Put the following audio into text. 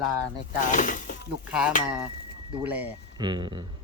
ลาในการลูกค้ามาดูแล อืม